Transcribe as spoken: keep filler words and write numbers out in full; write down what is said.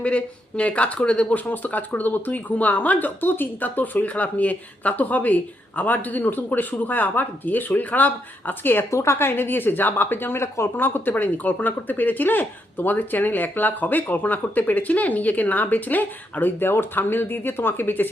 মেরে কাজ করে দেবো, সমস্ত কাজ করে দেবো, তুই ঘুমা। আমার যত চিন্তা তোর শরীর খারাপ নিয়ে, তা তো হবেই। আবার যদি নতুন করে শুরু হয়, আবার যে শরীর খারাপ আজকে এত টাকা এনে দিয়েছে যা বাপের জন্মে এটা কল্পনা করতে পারেনি। কল্পনা করতে পেরেছিলে তোমাদের চ্যানেল এক লাখ হবে? কল্পনা করতে পেরেছিলে? নিজেকে না বেচলে আর ওই দেওর থাম্বনেল দিয়ে দিয়ে তোমাকে বেঁচেছে।